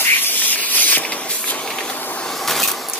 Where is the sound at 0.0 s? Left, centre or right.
Left.